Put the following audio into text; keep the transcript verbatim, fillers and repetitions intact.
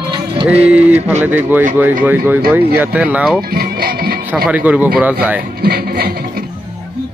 এইফালেদি গৈ গৈ গৈ গৈ গৈ ইয়াতে নাও চাফাৰী কৰিব পৰা যায়।